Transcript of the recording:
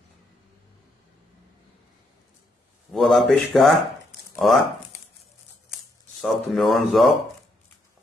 Vou lá pescar, ó. Solto meu anzol.